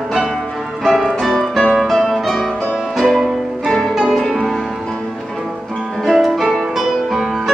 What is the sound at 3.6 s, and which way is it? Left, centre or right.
Music, centre.